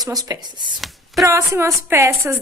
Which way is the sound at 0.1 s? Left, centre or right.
Right.